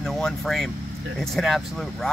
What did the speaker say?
The one frame. It's an absolute rock.